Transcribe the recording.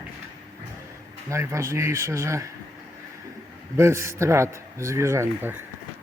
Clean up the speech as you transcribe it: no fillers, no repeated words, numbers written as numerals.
Najważniejsze, że bez strat w zwierzętach.